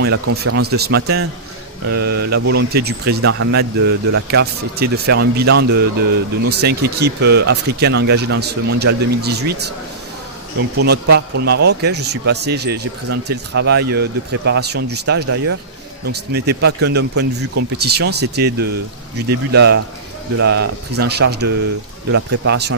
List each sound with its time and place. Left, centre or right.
0.0 s speech: right
1.9 s mantra: right
2.4 s speech: right
11.1 s speech: right